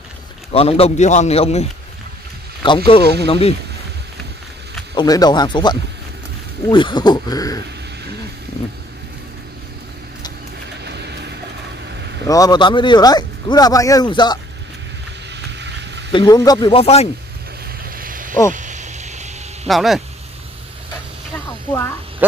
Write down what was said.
Còn ông Đồng Tí Hon thì ông ấy cóng cơ, ông không dám đi. Ông đấy đầu hàng số phận. Ui. Rồi bà Toán mới đi rồi đấy. Cứ đạp mạnh ấy, không sợ. Tình huống gấp thì bóp phanh. Ô. Nào đây. Cao quá.